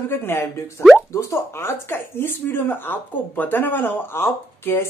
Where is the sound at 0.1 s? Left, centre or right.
Left.